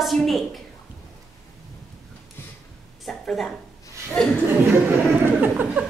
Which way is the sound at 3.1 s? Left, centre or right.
Centre.